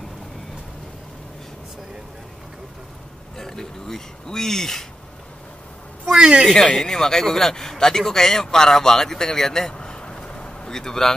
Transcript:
Sayang dari kota. Ya, aduh, aduh, wih, wih. Wih. Iya, ini makanya gue bilang tadi kok kayaknya parah banget kita ngelihatnya. Begitu berangkat.